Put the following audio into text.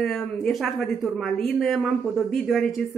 Eșarfa de turmalină, m-am podobit deoarece